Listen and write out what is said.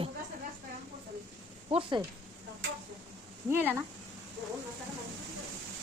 পড়ছে, নিয়ে এলা না।